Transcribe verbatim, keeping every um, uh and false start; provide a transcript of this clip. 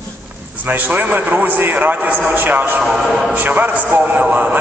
Знайшли ми, друзі, радісну чашу, що верх сповнила.